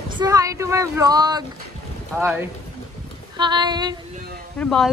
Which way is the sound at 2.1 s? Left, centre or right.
Centre.